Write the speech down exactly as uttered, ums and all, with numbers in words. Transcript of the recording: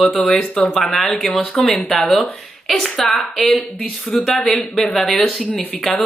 Todo esto banal que hemos comentado, está el disfruta del verdadero significado.